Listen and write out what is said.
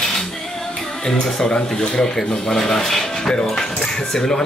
En un restaurante, yo creo que nos van a dar, pero se ve enojar.